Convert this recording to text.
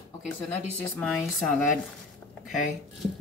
Okay, so now this is my salad. Okay.